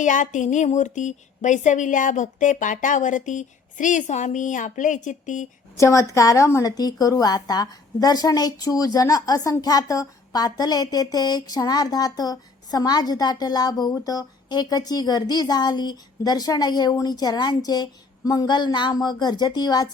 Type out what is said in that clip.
या तिन्ही मूर्ती बैसविल्या भक्ते पाटावरती. श्री स्वामी आपले चित्ती चमत्कार म्हणती करू आता. दर्शनेच्छू जन असंख्यात पातले तेथे क्षणार्धात. समाज दाटला बहुत एकची गर्दी झाली. दर्शन घेऊन चरणांचे मंगल नाम गर्जती वाच.